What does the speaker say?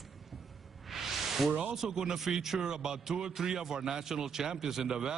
We're also going to feature about 2 or 3 of our national champions in the valley.